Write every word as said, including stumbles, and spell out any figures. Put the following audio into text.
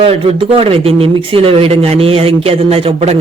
రుద్దుకోవడమే దీన్ని, మిక్సీలో వేయడం కానీ ఇంకేదన్నా రుబ్బడం.